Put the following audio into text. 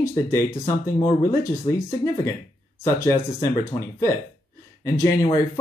The date to something more religiously significant, such as December 25th, and January